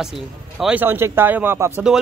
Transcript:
Okay, sound check tayo mga paps. Sa dual